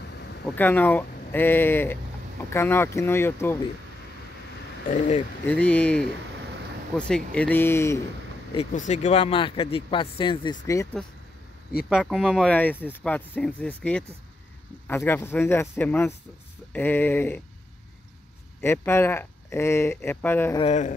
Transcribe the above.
O canal aqui no YouTube, ele conseguiu a marca de 400 inscritos. E para comemorar esses 400 inscritos, as gravações dessa semana é para.